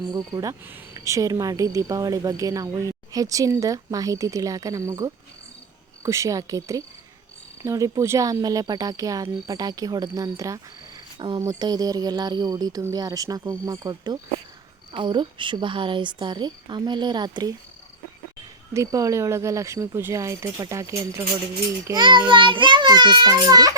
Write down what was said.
ನಮಗೂ ಕೂಡ ಶೇರ್ ಮಾಡಿರಿ. ದೀಪಾವಳಿ ಬಗ್ಗೆ ನಾವು ಹೆಚ್ಚಿಂದ ಮಾಹಿತಿ ತಿಳಿಯಾಕ ನಮಗೂ ಖುಷಿ ಆಕೈತ್ರಿ. ನೋಡಿರಿ, ಪೂಜೆ ಆದಮೇಲೆ ಪಟಾಕಿ ಹೊಡೆದ ನಂತರ ಮುತ್ತೈದೆಯರಿಗೆಲ್ಲರಿಗೂ ಉಡಿ ತುಂಬಿ ಅರಶಿನ ಕುಂಕುಮ ಕೊಟ್ಟು ಅವರು ಶುಭ ಹಾರೈಸ್ತಾರೆ ರೀ. ಆಮೇಲೆ ರಾತ್ರಿ ದೀಪಾವಳಿ ಒಳಗೆ ಲಕ್ಷ್ಮೀ ಪೂಜೆ ಆಯಿತು, ಪಟಾಕಿ ಅಂತೂ ಹೊಡೆದ್ವಿ. ಈಗ ಇನ್ನೇನಂದ್ರೆ ಊಟದ ಟೈಮ್ ರೀ.